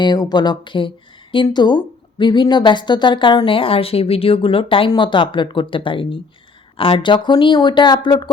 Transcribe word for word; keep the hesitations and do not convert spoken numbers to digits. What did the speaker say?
উপলক্ষে, কিন্তু বিভিন্ন ব্যস্ততার কারণে আর সেই ভিডিওগুলো টাইম মতো আপলোড করতে পারিনি। আর যখনই ওইটা আপলোড।